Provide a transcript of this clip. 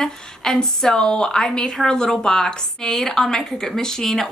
And so I made her a little box made on my Cricut machine.